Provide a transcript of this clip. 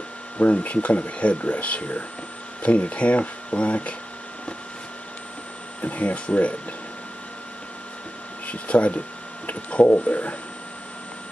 Wearing some kind of a headdress here. Painted half black and half red. She's tied to a pole there.